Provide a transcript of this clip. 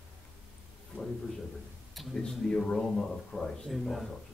Flavors everything. It's the aroma of Christ that Paul talks about.